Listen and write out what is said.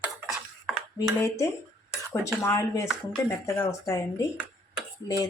వీలైతే కొంచెం ఆయిల్ వేసుకుంటే మెత్తగా వస్తాయండి. లేదా.